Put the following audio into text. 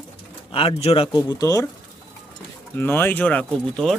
8 জোড়া কবুতর, 9 জোড়া কবুতর।